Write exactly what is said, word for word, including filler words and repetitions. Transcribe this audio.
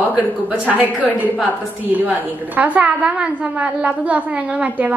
ഒക്കെ എടുക്കുമ്പോ ചായക്ക് വേണ്ടി ഒരു പാത്രം സ്റ്റീല് വാങ്ങിക്കണം. അപ്പൊ സാധാ മനസ്സന്മാരില്ലാത്ത ദിവസം ഞങ്ങൾ മറ്റേ.